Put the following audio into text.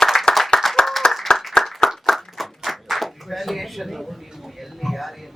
ರಿಟ್ಯಾಲಿಯೇಷನ್ ನೀವು ಎಲ್ಲಿ ಯಾರೇನು.